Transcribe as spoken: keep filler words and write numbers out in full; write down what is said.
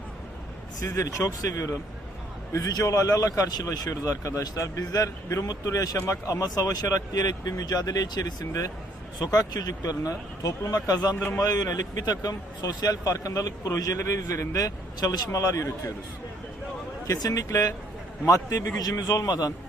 Sizleri çok seviyorum. Üzücü olaylarla karşılaşıyoruz arkadaşlar. Bizler bir umuttur yaşamak ama savaşarak diyerek bir mücadele içerisinde sokak çocuklarını topluma kazandırmaya yönelik bir takım sosyal farkındalık projeleri üzerinde çalışmalar yürütüyoruz. Kesinlikle maddi bir gücümüz olmadan.